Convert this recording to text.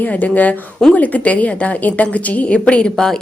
தெரியாதுங்க. உங்களுக்கு தெரியாதா என் தங்கச்சி எப்படி இருப்பா?